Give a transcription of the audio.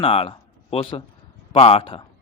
نال اس پاٹھ۔